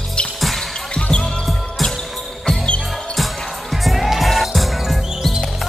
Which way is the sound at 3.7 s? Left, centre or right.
Centre.